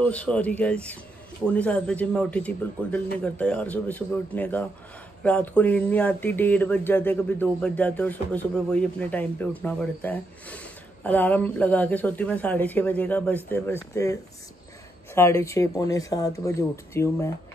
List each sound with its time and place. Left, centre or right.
0.0 s speech: centre
15.1 s speech: centre